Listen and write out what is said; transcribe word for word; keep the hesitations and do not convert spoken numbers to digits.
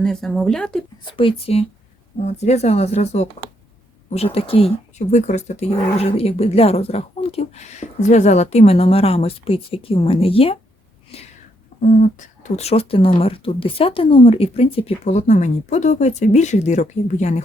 Не замовляти спиці. От, зв'язала зразок вже такий, щоб використати його вже якби для розрахунків. Зв'язала тими номерами спиць, які в мене є. От, тут шостий номер, тут десятий номер, і, в принципі, полотно мені подобається. Більших дирок, якби я не